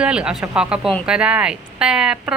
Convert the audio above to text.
หรือเอาเฉพาะกระโปรงก็ได้ แต่โป